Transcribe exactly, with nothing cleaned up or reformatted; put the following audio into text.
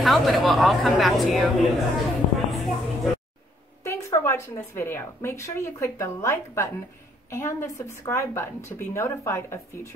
Help and it will all come back to you. Thanks for watching this video. Make sure you click the like button and the subscribe button to be notified of future